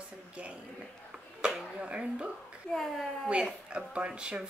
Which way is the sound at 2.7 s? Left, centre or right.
Centre.